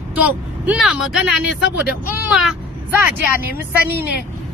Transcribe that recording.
To, ina magana ne saboda umma za a je a nemi sani ne.